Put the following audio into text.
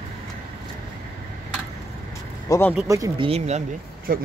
Bakalım tut bakayım, bineyim lan bir. Çok.